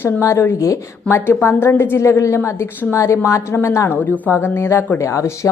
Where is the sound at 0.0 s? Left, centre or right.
Left.